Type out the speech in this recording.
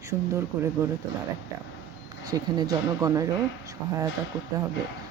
সুন্দর করে গড়ে তোলার একটা, সেখানে জনগণেরও সহায়তা করতে হবে।